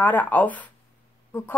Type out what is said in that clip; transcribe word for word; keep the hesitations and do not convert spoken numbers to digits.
Aufgekommen.